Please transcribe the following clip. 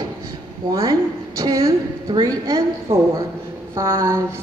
1, 2, 3, and 4, 5,